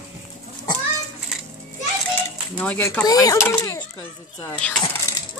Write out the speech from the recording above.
You only get a couple ice cubes each because it's.